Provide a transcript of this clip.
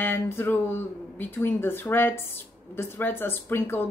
And through between the threads are sprinkled.